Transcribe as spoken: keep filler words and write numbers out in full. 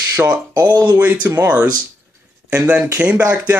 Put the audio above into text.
Shot all the way to Mars and then came back down.